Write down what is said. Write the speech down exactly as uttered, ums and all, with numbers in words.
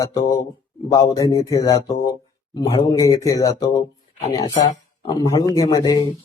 जातो, बावधन येथे जातो, म्हाळुंगे येथे जातो आणि अशा म्हाळुंगेमध्ये.